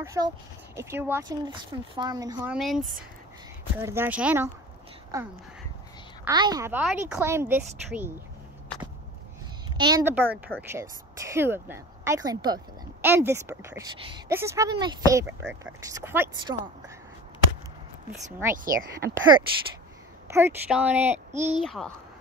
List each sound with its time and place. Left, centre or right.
0.0 s speech: centre
2.5 s a woman's voice: centre
9.8 s speech: centre
18.5 s speech: right
20.2 s a woman's voice: centre